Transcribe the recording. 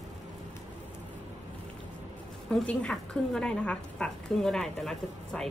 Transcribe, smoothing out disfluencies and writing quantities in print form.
จริงๆหักครึ่งก็ได้นะคะ ตัดครึ่งก็ได้ แต่เราจะใส่